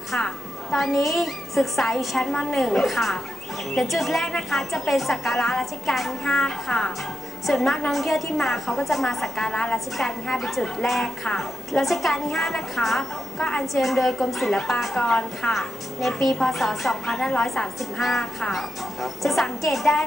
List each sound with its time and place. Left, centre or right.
0.7 s a woman's voice: centre
9.5 s a woman's voice: centre
9.9 s a woman's voice: centre
15.5 s a woman's voice: centre